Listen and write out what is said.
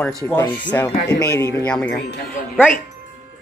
One or two things, so it made it even yummier. Right?